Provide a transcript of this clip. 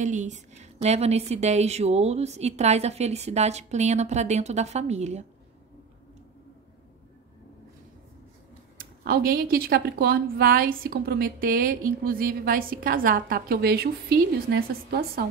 Feliz. Leva nesse 10 de ouros e traz a felicidade plena para dentro da família. Alguém aqui de Capricórnio vai se comprometer, inclusive vai se casar, tá? Porque eu vejo filhos nessa situação.